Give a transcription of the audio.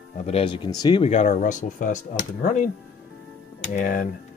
But as you can see, we got our WrestleFest up and running, and